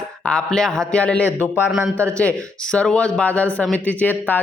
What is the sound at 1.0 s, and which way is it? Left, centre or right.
Speech, left.